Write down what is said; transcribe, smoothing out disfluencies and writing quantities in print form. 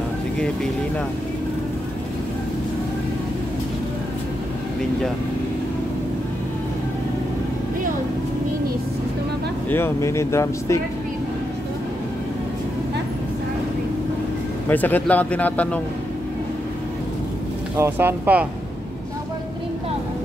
Sige, pili na. Alin dyan? Ayun, minis. Gusto mo ba? Ayun, mini drumstick. Gusto mo? Ha? May sakit lang ang tinatanong. Oh, saan pa? Sour cream pa.